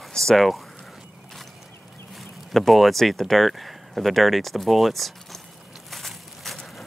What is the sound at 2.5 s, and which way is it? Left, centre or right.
Speech, centre.